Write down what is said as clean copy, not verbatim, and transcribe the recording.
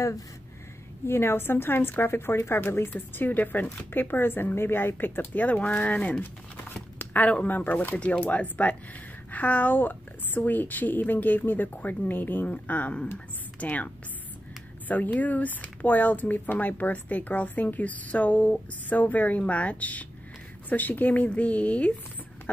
You know, sometimes Graphic 45 releases two different papers, and maybe I picked up the other one, and I don't remember what the deal was, but how sweet, she even gave me the coordinating stamps. So you spoiled me for my birthday, girl. Thank you so, so very much. So she gave me these.